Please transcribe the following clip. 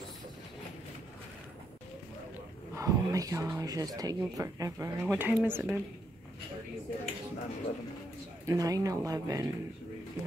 Oh my gosh, it's taking forever. What time is it, babe? 9:11. 9:11.